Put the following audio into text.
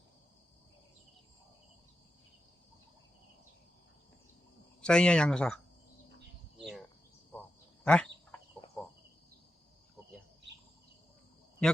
ใส่เหยื่อหยังซะ เหยื่อกบ ฮะ กบปอก กบยาง